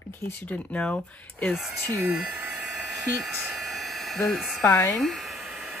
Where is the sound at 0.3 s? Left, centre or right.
Left.